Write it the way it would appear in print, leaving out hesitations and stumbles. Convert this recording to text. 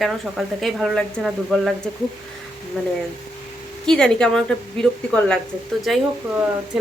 কেন সকাল থেকেই ভালো লাগছে না, দুর্বল লাগছে খুব, মানে কি জানি কেমন একটা বিরক্তিকর লাগছে। তো যাই হোক।